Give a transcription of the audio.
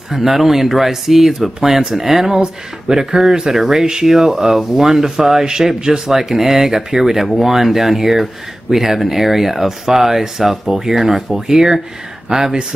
Not only in dry seeds, but plants and animals. It occurs at a ratio of 1 to 5, shaped just like an egg. Up here we'd have 1, down here we'd have an area of 5, South Pole here, North Pole here. Obviously,